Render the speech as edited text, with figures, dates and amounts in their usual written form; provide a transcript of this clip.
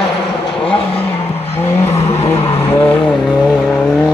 (no speech)